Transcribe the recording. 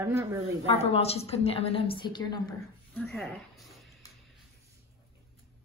I'm not really bad. Harper, while she's putting the M&Ms, take your number. Okay.